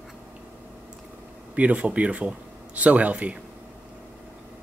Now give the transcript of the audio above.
Beautiful, beautiful. So healthy.